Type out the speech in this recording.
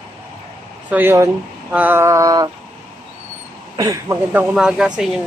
So yun, magandang umaga sa inyong.